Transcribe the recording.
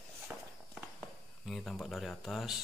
Ini tampak dari atas.